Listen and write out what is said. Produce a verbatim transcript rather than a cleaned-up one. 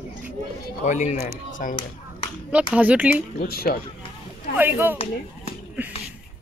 Calling नाही चांगलं. मला खाजुटली. Good shot.